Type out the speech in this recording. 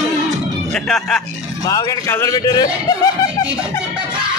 బావగారిని colour పెట్టారు.